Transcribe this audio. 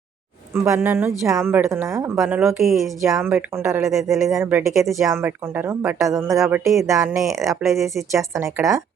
బన్నను jam పెడుతున్నా. బన్నులోకి jam పెట్టుకుంటారో లేదో తెలియదు కానీ బ్రెడ్కి అయితే జామ్ పెట్టుకుంటారు. బట్ అది ఉంది కాబట్టి దాన్నే అప్లై చేసి ఇచ్చేస్తాను ఇక్కడ.